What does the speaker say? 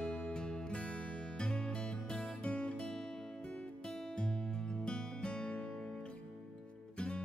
(no speech)